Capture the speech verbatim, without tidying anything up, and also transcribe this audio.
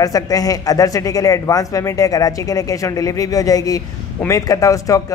कर सकते हैं। अदर सिटी के लिए एडवांस पेमेंट है, कराची के लिए cash on delivery भी हो जाएगी। उम्मीद करता हूँ स्टॉक।